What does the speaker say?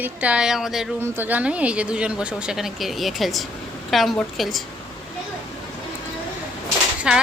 এদিকটায় আমাদের রুম তো জানোই, এই যে দুজন বসে বসে এখানে ইয়ে খেলছে, ক্যারাম বোর্ড খেলছে। সারা।